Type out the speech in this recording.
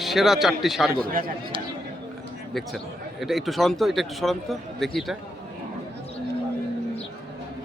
সেরা চারটি ষাঁড় গরু দেখছেন। এটা একটু সরান তো, এটা একটু সরান তো দেখি এটা।